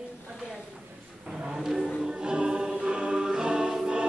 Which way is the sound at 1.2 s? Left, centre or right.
Centre.